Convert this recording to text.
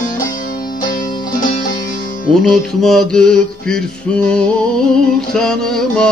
Unutmadık Pir Sultanım.